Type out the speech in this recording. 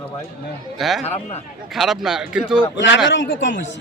হ্যাঁ, খারাপ না, কিন্তু না না। লাভের অঙ্ক কম হয়েছে।